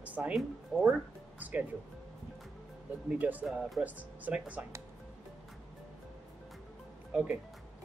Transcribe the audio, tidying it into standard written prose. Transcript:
Assign or schedule. Let me just press select assign. Okay.